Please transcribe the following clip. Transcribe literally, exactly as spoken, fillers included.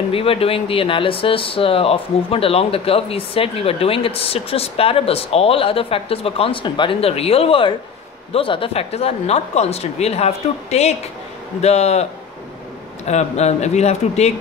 We were doing the analysis uh, of movement along the curve, we said we were doing it ceteris paribus. All other factors were constant, but in the real world, those other factors are not constant. We'll have to take the uh, uh, we'll have to take.